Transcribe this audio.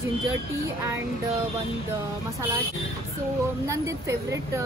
Ginger tea and ಒಂದು masala. So ನಂದಿದ್ದು favourite.